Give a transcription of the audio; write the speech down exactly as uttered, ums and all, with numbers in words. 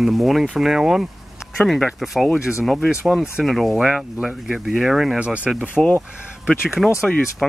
In the morning from now on. Trimming back the foliage is an obvious one, thin it all out, let it get the air in, as I said before. But you can also use